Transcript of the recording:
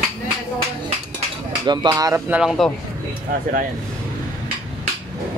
Hanggang pangarap na lang to. Ah, si Ryan.